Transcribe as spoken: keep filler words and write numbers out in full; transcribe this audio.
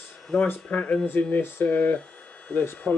Nice patterns in this uh, this poly.